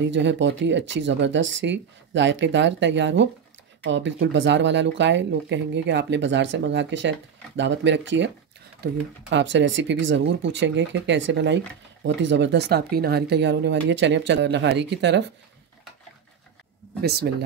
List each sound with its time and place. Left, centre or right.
0.0 s speech: right
17.0 s speech: right